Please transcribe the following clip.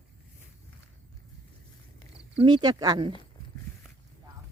มีจักอัน